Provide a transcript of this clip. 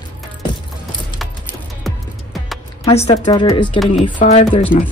My stepdaughter is getting a 5. There's nothing.